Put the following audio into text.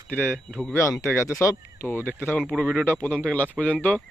রাত্রিরে ঢুকবে, আনতে গেছে সব। তো দেখতে থাকুন পুরো ভিডিওটা প্রথম থেকে লাস্ট পর্যন্ত।